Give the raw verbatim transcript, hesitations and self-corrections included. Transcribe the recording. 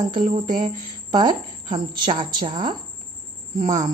Uncle होते हैं, पर हम चाचा, मामा।